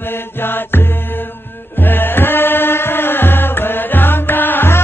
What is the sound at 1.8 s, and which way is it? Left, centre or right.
Music, left.